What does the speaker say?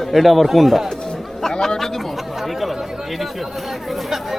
এটা আবার কোনটা?